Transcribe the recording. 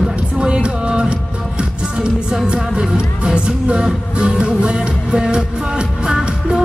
Back to where you go. Just give me some time, baby. As you know, even when we're apart, I know.